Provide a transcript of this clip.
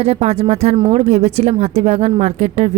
পাঁচ মাথার মোড়, ভেবেছিলাম হাতিবাগান মার্কেটটার।